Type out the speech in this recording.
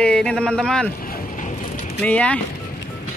Ini teman-teman. Nih ya.